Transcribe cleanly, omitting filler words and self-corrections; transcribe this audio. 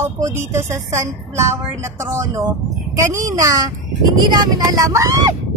Upo dito sa sunflower na trono. Kanina, hindi namin alam. Ay!